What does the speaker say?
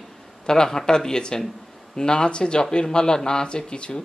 তারা হাঁটা দিয়েছেন। না আছে জপের মালা, না আছে কিছু।